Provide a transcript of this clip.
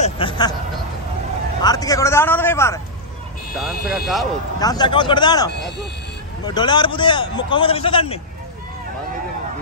ආර්ථිකය ගොඩ දානවද මේ පාර? චාන්ස් එකක් ආවොත්. චාන්ස් එකක් ආවොත් ගොඩ දානවා. ඩොලර් අර්බුදය කොහොමද විසඳන්නේ? මං ඉතින්.